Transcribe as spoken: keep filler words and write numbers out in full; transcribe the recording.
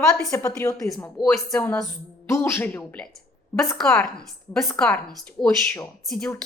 Патріотизмом. Ось це у нас дуже люблять. Безкарність, безкарність, ось що. Ці ділки.